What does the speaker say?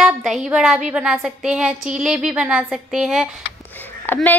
आप दही बड़ा भी बना सकते हैं, चीले भी बना सकते हैं। अब मैं